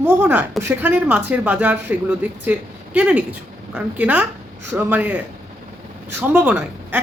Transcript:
মোহনায়। সেখানের মাছের বাজার সেগুলো দেখছে, কেনেনি কিছু, কারণ কেনা মানে সম্ভব নয়।